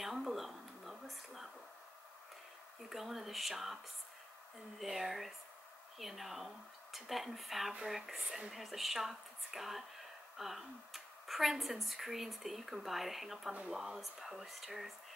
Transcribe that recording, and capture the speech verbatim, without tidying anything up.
Down below on the lowest level, you go into the shops and there's, you know, Tibetan fabrics, and there's a shop that's got um, prints and screens that you can buy to hang up on the wall as posters.